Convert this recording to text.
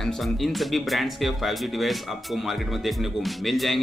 Samsung, इन सभी brands के 5G device आपको मार्केट में देखने को मिल जाएंगे।